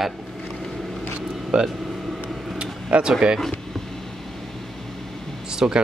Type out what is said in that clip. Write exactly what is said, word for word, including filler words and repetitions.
But that's okay. Still kind